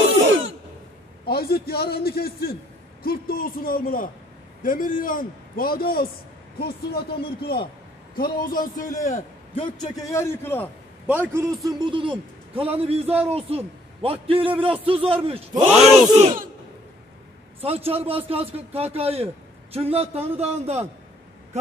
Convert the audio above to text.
Olsun! Ayzıt yaranını kessin, kurt da olsun almına. Demir yığan vade az, koşsun ata mırkıla. Kara ozan söyleye, gökçeke yer yıkıla. Bay kılılsın bu dudum, kalanı bizar olsun. Vaktiyle biraz söz varmış. Var olsun! Saçar bas kakayı, çınlat Tanrı Dağı'ndan.